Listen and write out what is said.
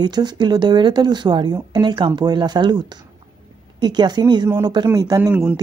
Derechos y los deberes del usuario en el campo de la salud, y que asimismo no permitan ningún